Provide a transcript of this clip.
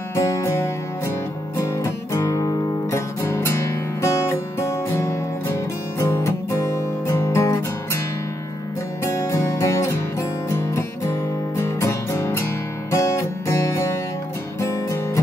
(no speech)